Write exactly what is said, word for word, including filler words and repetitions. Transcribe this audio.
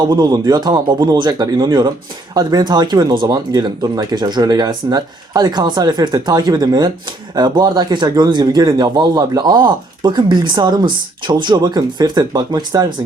Abone olun diyor. Tamam, abone olacaklar, inanıyorum. Hadi beni takip edin o zaman. Gelin, durun arkadaşlar, şöyle gelsinler. Hadi Kanserle Ferit, takip edin beni. Ee, bu arada arkadaşlar, gördüğünüz gibi gelin ya, vallahi bile. Aa, bakın bilgisayarımız çalışıyor, bakın. Ferit, bakmak ister misin?